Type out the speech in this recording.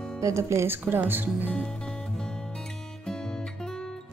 పెద్ద ప్లేస్ కూడా అవసరం లేదు.